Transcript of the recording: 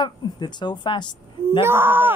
That's so fast. Never have I